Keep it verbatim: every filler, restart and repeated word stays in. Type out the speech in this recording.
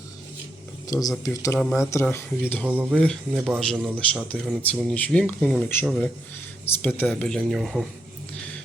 Тобто за півтора метра від голови не бажано лишати його на цілу ніч вімкненим, якщо ви спите біля нього.